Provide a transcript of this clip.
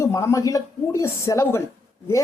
மனமகிழக்கூடிய செலவுகள்.